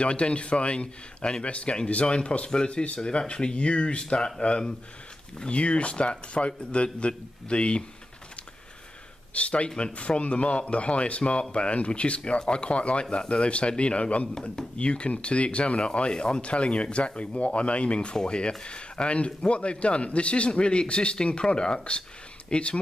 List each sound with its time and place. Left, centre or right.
0.0 s a man's voice: left
9.3 s a man's voice: left